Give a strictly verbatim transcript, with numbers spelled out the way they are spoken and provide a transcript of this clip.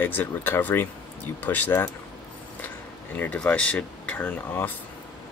Exit recovery, you push that and your device should turn off.